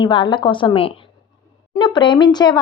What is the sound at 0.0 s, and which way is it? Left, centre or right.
A woman's voice, centre.